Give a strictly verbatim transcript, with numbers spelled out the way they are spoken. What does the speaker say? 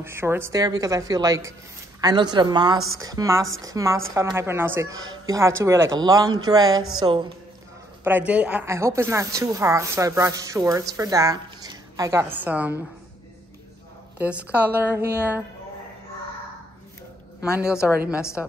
Shorts there because I feel like, I know to the mosque, mosque, mosque, I don't know how to pronounce it. You have to wear like a long dress. So, but I did, I, I hope it's not too hot. So I brought shorts for that. I got some, this color here. My nails already messed up.